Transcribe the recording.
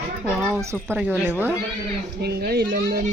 Wow, super ಆಗ್ಯಾವಲ್ಲ ಇವು. ಹಿಂಗೆ ಇಲ್ಲೊಂದೊಂದು.